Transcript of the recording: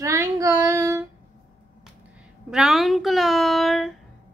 Triangle, brown color.